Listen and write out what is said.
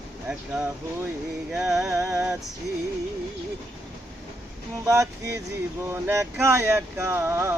একা হয়ে গেছি, বাকি জীবন একা একা।